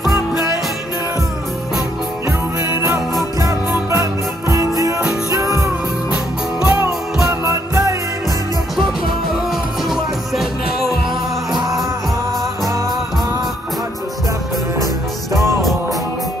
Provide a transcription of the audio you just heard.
Front page news. You've been awful careful about the friends you choose. Won't find my name in your book of who's who. I said no, I'm a stepping stone.